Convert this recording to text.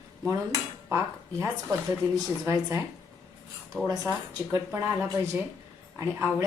म्हणून पाक ह्याच पद्धतीने शिजवायचा आहे. थोडासा चिकटपणा आला पाहिजे आणि आवळ्या.